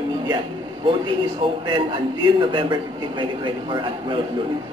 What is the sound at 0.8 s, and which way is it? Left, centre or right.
A man's voice, right.